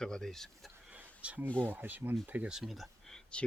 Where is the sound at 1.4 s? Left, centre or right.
Left.